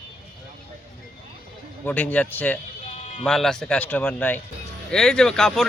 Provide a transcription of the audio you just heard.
কঠিন যাচ্ছে, মাল আছে, কাস্টমার নাই। এই যে কাপড়।